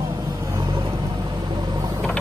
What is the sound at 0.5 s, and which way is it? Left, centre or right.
Vehicle, right.